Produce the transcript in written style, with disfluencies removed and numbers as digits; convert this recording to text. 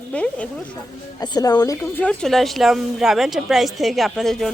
এগুলো। আসসালামু আলাইকুম ভিউয়ার্স, চলে আসলাম রাম এন্টারপ্রাইজ থেকে আপনাদের জন্য।